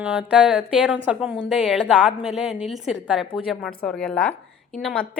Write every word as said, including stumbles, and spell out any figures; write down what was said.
ತೇರೊಂದು ಸ್ವಲ್ಪ ಮುಂದೆ ಎಳೆದಾದ್ಮೇಲೆ ನಿಲ್ಲಿಸಿರ್ತಾರೆ ಪೂಜೆ ಮಾಡಿಸೋರಿಗೆಲ್ಲ. ಇನ್ನು ಮತ್ತೆ.